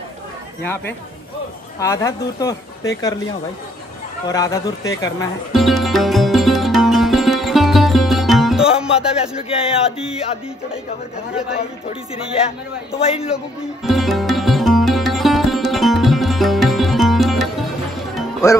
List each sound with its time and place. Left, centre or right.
1.8 s speech: centre
4.3 s speech: centre
5.5 s music: centre
9.5 s a sound: centre
12.9 s a sound: centre
13.8 s music: centre